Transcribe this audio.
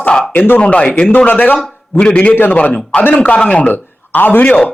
എന്തുകൊണ്ടുണ്ടായി? എന്തുകൊണ്ട് അദ്ദേഹം video delete എന്ന് പറഞ്ഞു? അതിനും കാരണങ്ങളുണ്ട്. ആ വീഡിയോ.